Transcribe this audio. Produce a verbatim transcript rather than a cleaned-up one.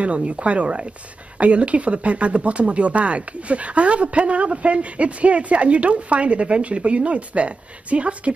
On you, quite all right. And you're looking for the pen at the bottom of your bag. You say, I have a pen, I have a pen, it's here, it's here. And you don't find it eventually, but you know it's there. So you have to keep